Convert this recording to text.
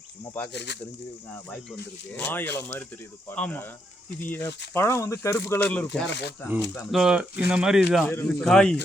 சும்மா பார்க்கறதுக்கு தெரிஞ்சு வாய்ப்பு வந்திருக்கு. மா இலை மாதிரி தெரியுது. ஆமா, இது பழம் வந்து கருப்பு கலர்ல இருக்கும். சேரை போட்டு இந்த மாதிரி இதுதான் இது காய்.